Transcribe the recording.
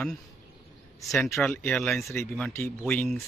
Central এয়ারলাইন্সের এই বিমানটি বোয়িং।